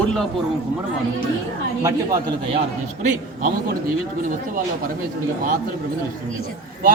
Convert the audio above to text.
ఊర్లో పూర్వం కుమ్మరవాడు మట్టి పాత్రలు తయారు చేసుకుని అమ్ముకొని దీవించుకుని ఉత్సవాల్లో పరమేశ్వరుడికి పాత్రలు ప్రమిదలు ఇస్తుండేవారు.